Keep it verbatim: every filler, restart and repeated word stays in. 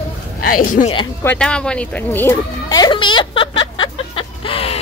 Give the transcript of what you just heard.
Ay, mira, ¿cuál está más bonito? El mío. El mío.